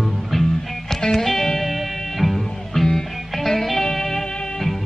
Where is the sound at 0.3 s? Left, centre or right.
Centre.